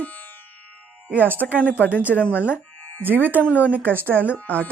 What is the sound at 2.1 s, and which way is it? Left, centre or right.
Speech, left.